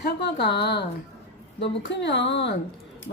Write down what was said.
사과가 너무 크면.